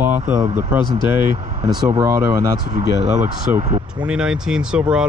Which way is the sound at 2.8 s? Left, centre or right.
Right.